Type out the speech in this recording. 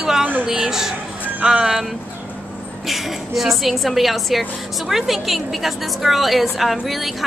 Well on the leash. She's seeing somebody else here. So we're thinking, because this girl is really kind